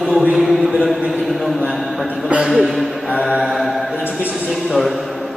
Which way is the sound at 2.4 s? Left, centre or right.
Centre.